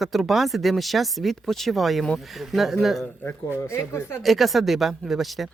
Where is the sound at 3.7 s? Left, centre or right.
Left.